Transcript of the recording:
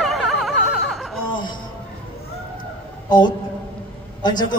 아니 잠깐.